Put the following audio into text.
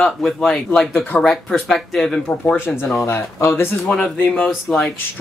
up with like the correct perspective and proportions and all that. Oh, this is one of the most like